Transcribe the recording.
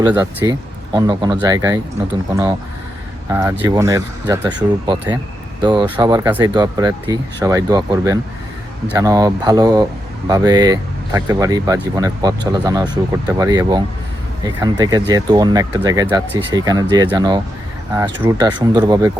চলে যাচ্ছি অন্য কোনো জায়গায়, নতুন কোনো জীবনের যাত্রা শুরুর পথে। তো সবার কাছেই দোয়া প্রার্থী, সবাই দোয়া করবেন যেন ভালোভাবে থাকতে পারি বা জীবনের পথ চলা যেন শুরু করতে পারি, এবং এখান থেকে যেহেতু অন্য একটা জায়গায় যাচ্ছি সেইখানে যেয়ে যেন শুরুটা সুন্দরভাবে।